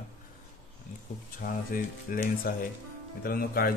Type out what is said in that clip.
आणि खूप छान असे लेन्स आहे मित्रांनो. काळजी.